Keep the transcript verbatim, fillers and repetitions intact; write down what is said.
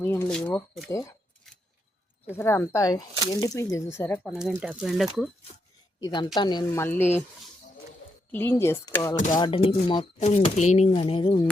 సమయంలో ఇవ్వకపోతే చూసారా, అంతా ఎండిపోయింది చూసారా కొనగంటి ఎండకు. ఇదంతా నేను మళ్ళీ క్లీన్ చేసుకోవాలి. గార్డెనింగ్ మొత్తం క్లీనింగ్ అనేది ఉంది.